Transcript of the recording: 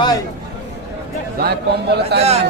যাই কম বলে তাই।